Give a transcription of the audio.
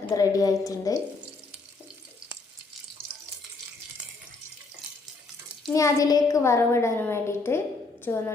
ഇത് റെഡി ആയിട്ടുണ്ട്. ഇനി അതിലേക്ക് വറവിടാൻ വേണ്ടിയിട്ട് ചുവന്ന.